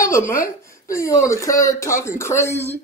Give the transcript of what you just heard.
Man. Then you on the curb talking crazy.